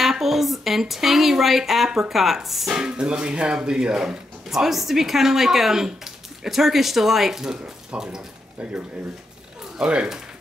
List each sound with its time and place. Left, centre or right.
0.0 s speech: centre
2.7 s speech: centre
7.9 s speech: right